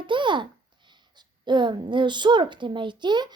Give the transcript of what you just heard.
Də 40 deməkdir.